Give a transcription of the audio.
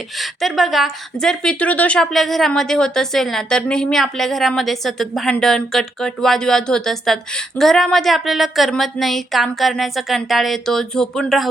तर बघा, जर पितृदोष आपल्या घरामध्ये होत असेल ना, तर नेहमी आपल्या घरामध्ये सतत भांडण, कटकट, वादविवाद होत असतात. घरामध्ये आपल्याला करमत नाही, काम करण्याचा कंटाळा येतो, झोपून राहू.